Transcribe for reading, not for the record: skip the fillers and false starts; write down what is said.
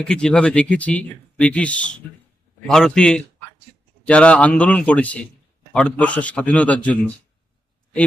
যেভাবে দেখেছি, ব্রিটিশ ভারতে যারা আন্দোলন করেছে ভারতবর্ষের স্বাধীনতার জন্য, এই।